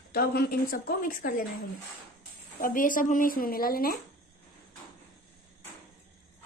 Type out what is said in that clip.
तो अब हम इन सबको मिक्स कर लेना है हमें। तो अब ये सब हमें इसमें मिला लेना है।